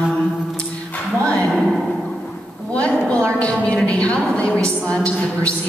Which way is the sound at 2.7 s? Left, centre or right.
Centre.